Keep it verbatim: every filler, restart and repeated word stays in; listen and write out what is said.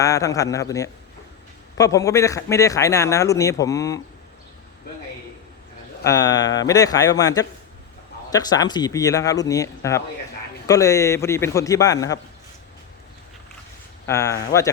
ทั้งคันนะครับตัวนี้ เพราะผมก็ไม่ได้ขายไม่ได้ขายนานนะครับรุ่นนี้ผม อ่าไม่ได้ขายประมาณสัก สักสามสี่ปีแล้วครับรุ่นนี้นะครับ ก็เลยพอดีเป็นคนที่บ้านนะครับ อ่าว่าจะ